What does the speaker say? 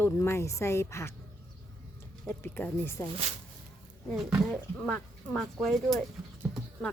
ต้นไม้ใส่ผัก และปีกานี่ใส่ นี่ได้หมักไว้ด้วย หมัก